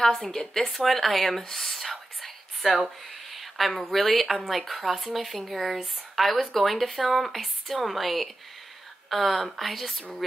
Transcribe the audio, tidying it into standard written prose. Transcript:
House and get this one. I am so excited. So I'm like crossing my fingers. I was going to film, I still might. I just